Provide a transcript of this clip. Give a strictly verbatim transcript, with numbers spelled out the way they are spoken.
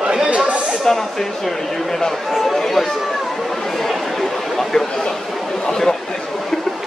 下手な選手より有名なの。当てろ当てろ。